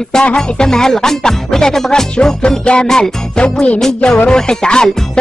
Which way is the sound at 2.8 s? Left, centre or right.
Centre.